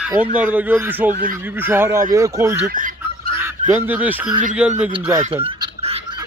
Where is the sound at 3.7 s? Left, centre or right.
Centre.